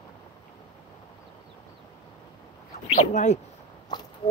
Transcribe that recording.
Đây.